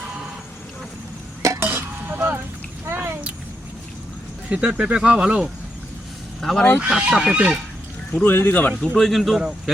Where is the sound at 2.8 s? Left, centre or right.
Right.